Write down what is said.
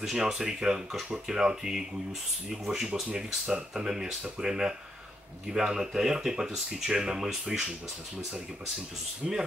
Dažniausiai reikia kažkur keliauti, jeigu varžybos nevyksta tame mieste, kuriame gyvenate, ir taip pat įskaičiuojame maisto išlaidas, nes maistą reikia pasiimti su savimi.